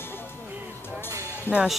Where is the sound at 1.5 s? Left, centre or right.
Left.